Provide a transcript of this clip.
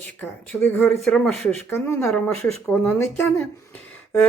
Чоловік говорить, ромашишка. Ну, на ромашишку вона не тяне.